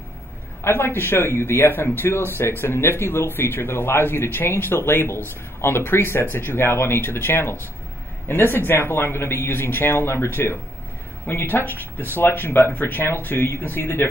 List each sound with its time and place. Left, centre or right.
0.7 s speech: left